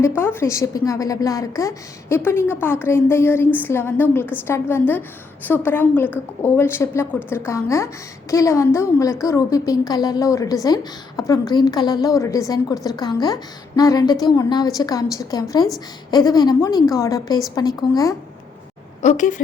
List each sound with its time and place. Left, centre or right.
0.0 s a woman's voice: centre
19.0 s a woman's voice: left